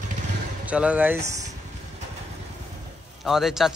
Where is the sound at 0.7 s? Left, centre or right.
Centre.